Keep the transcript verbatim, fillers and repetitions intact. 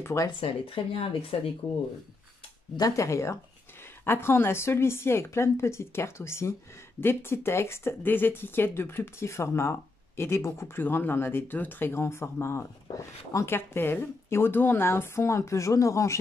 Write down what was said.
Pour elle, ça allait très bien avec sa déco d'intérieur. Après, on a celui-ci avec plein de petites cartes aussi, des petits textes, des étiquettes de plus petits formats et des beaucoup plus grandes. Là, on a des deux très grands formats en carte P L. Et au dos, on a un fond un peu jaune orangé.